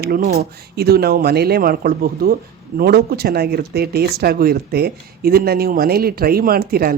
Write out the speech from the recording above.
ಇದು ನಾವು ಮನೆಯಲ್ಲೇ ಮಾಡ್ಕೊಳ್ಬಹುದು. ನೋಡೋಕ್ಕೂ ಚೆನ್ನಾಗಿರುತ್ತೆ, ಟೇಸ್ಟಾಗೂ ಇರುತ್ತೆ. ಇದನ್ನು ನೀವು ಮನೇಲಿ ಟ್ರೈ ಮಾಡ್ತೀರಾ.